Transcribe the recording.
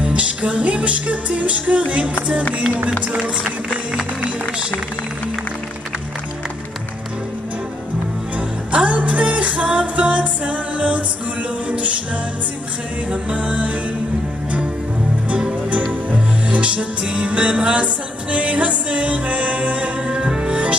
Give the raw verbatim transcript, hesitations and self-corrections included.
שקרים שקטים, שקרים קטנים, בתוך ליבנו ישנים. על פני חבצלות סגולות ושלל צמחי המים. שתים הם הס על פני הזרם.